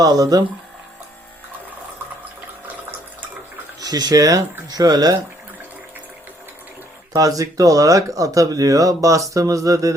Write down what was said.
Bağladım. Şişeye şöyle tazikli olarak atabiliyor. Bastığımızda.